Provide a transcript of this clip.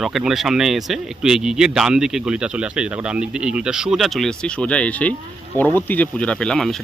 Rocket মোড়ের সামনে এসে একটু এগিয়ে গিয়ে ডান দিকে গলিটা চলে আসলে, এই দেখো ডান দিক দিয়ে এই গলিটা সোজা চলে এসেছি। সোজা এসেই পরবর্তী যে পুজোটা পেলাম আমি সেটা।